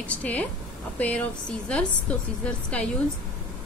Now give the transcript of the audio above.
Next है a pair of scissors. तो seizures का यूज।